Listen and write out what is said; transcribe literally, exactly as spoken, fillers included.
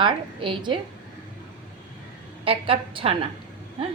আর এই যে এক কাপ ছানা, হ্যাঁ।